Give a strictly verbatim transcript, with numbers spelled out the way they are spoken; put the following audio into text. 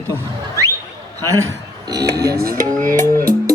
तो हा ना? येस.